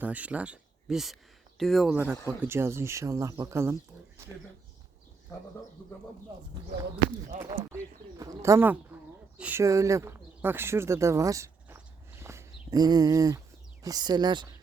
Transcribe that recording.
Arkadaşlar biz düve olarak bakacağız inşallah, bakalım. Tamam. Şöyle bak, şurada da var. Hisseler.